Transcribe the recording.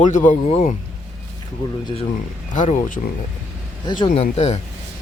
골드버그 그걸로 이제 좀 하루 좀 해줬는데.